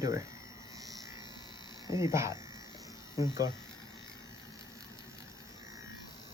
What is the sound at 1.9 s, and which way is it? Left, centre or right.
Speech, centre.